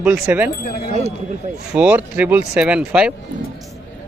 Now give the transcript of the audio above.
77 47775.